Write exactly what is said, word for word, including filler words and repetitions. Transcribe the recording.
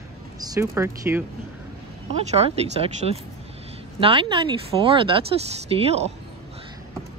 Super cute. How much are these actually? nine ninety-four, that's a steal.